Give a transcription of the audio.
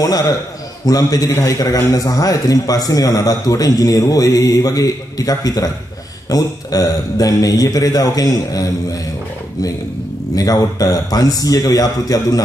ඕන අර හුලම් පෙති ටික හයි කරගන්න සහ එතනින් පස්සේ මේවා නඩත්තුවට ඉංජිනේරුවෝ ඒ වගේ ටිකක් විතරයි. නමුත් දැන් මේ ඊයේ පෙරේදා ඔකෙන් මේ මෙගාවොට් 500ක ව්‍යාපෘතියක් දුන්නා.